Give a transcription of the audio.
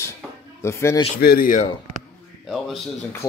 The finished video. Elvis is in.